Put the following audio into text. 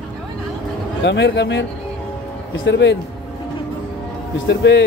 Come here, come here. Mr. Bean. Mr. Bean.